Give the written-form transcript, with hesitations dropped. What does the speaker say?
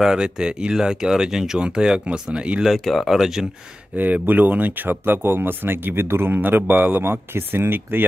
Hararete, illaki aracın conta yakmasına, illaki aracın bloğunun çatlak olmasına gibi durumları bağlamak kesinlikle.